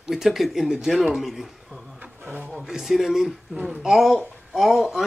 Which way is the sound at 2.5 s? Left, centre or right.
Centre.